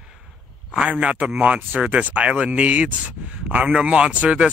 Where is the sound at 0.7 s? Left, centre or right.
Right.